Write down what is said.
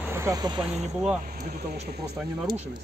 Какая бы компания ни была, ввиду того, что просто они нарушились.